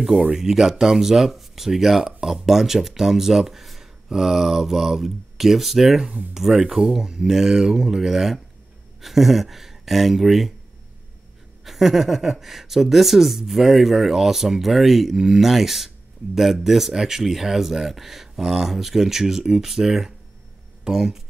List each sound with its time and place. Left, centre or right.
0.3 s speech: centre
11.6 s speech: centre